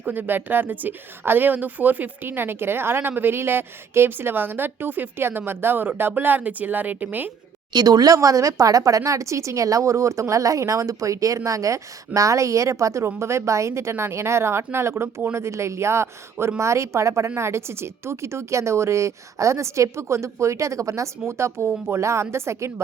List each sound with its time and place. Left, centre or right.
0.1 s speech: right
8.1 s a woman's voice: right
13.1 s speech: right